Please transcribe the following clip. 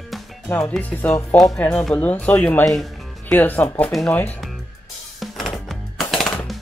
Now this is a 4-panel balloon, so you might hear some popping noise.